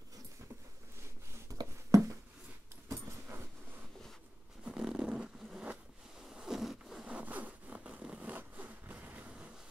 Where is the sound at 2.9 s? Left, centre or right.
Right.